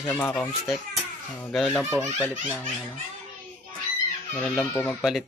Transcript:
Siya mga ka-homestech. Ganun lang po magpalit ng ano. Ganun lang po magpalit.